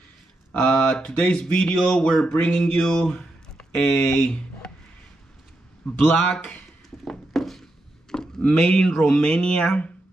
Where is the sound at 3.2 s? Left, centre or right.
Centre.